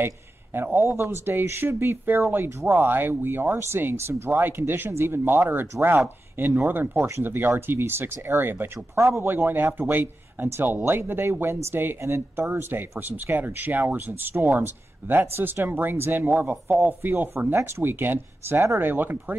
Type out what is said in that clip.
And all of those days should be fairly dry. We are seeing some dry conditions, even moderate drought in northern portions of the RTV6 area, but you're probably going to have to wait until late in the day Wednesday and then Thursday for some scattered showers and storms. That system brings in more of a fall feel for next weekend. Saturday looking pretty